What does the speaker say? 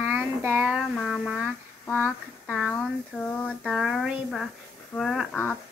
And their mama walked down to the river full of.